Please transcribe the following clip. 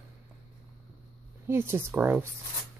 He's just gross.